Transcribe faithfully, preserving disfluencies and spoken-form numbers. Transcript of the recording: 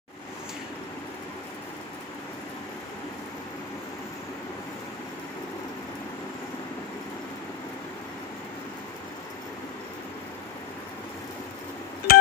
(no speech)